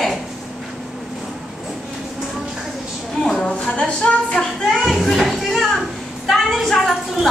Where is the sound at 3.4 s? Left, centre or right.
Centre.